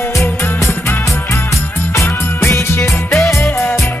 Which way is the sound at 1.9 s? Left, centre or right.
Left.